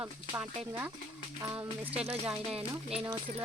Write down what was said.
Part టైమ్గా వెస్టేజ్లో join అయ్యాను. నేను silver.